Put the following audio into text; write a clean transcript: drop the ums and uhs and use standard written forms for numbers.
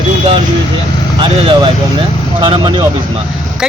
ઉતાવળ જોઈએ છે. આ રીતે જવાબ આપ્યો અમને 6 નંબરની ઓફિસમાં. કઈ?